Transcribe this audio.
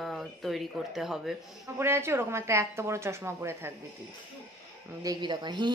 তৈরি করতে হবে। পরে আছে ওরকম একটা এত বড় চশমা পরে থাকবি তুই, দেখবি তখন।